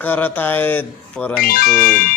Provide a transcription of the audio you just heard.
करत आहेत, परंतु.